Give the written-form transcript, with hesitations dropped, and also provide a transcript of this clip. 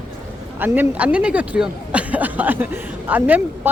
Anne ne götürüyorsun? Annem.